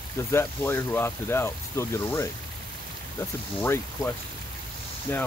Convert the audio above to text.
Does that player who opted out still get a ring? That's a great question. Now,